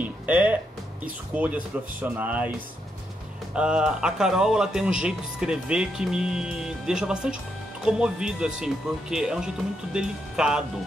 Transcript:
É escolhas profissionais. A Carol, ela tem um jeito de escrever que me deixa bastante comovido, assim, porque é um jeito muito delicado.